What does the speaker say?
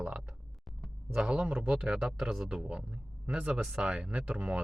Загалом роботою адаптера задоволений. Не зависає, не тормозить.